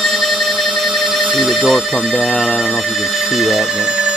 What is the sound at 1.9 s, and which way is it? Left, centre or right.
Speech, centre.